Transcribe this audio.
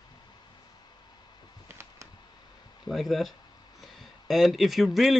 Like that. And if you really,